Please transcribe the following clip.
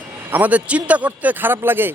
আমাদের চিন্তা করতে খারাপ লাগে।